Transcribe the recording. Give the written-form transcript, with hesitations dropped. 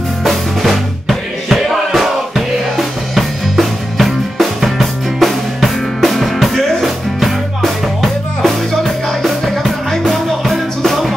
Bin ich immer noch hier? Yeah? Einmal noch alle zusammen.